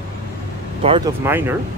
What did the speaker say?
Part of Minor.